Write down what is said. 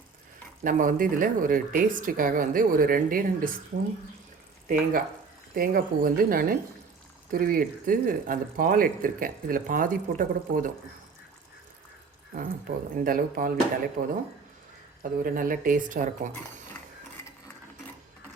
நம்ம வந்து இதில் ஒரு டேஸ்ட்டுக்காக வந்து ஒரு ரெண்டே ரெண்டு ஸ்பூன் தேங்காய் பூ வந்து நான் துருவி எடுத்து அந்த பால் எடுத்திருக்கேன். இதில் பாதி போட்டால் கூட போதும். போதும், இந்த அளவு பால் விட்டாலே போதும். அது ஒரு நல்ல டேஸ்ட்டாக இருக்கும்.